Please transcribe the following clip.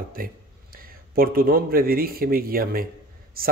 Por tu nombre dirígeme y guíame.